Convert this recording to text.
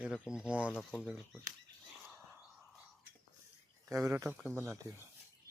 এরকম হোয়াওয়ালা ফুল যেগুলো ফুটে, ক্যাবেরোটা কিংবা নাটিভা।